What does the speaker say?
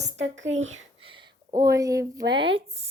Ось такий олівець.